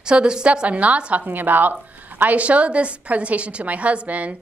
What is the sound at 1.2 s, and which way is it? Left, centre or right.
A woman's voice, right.